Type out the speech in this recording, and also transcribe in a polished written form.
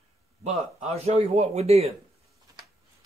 But I'll show you what we did.